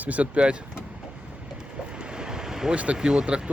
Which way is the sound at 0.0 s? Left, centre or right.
Right.